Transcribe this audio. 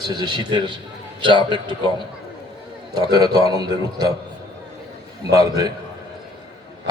যে শীতের চাপ একটু কম, তাতে হয়তো আনন্দের উত্তাপ বাড়বে।